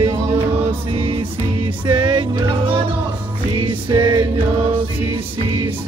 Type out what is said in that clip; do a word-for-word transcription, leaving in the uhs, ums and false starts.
Sí, sí, señor. Sí, señor, sí, sí.